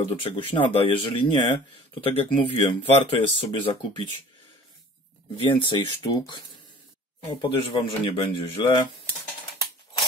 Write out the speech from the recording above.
Do czegoś nada. Jeżeli nie, to tak jak mówiłem, warto jest sobie zakupić więcej sztuk. No, podejrzewam, że nie będzie źle.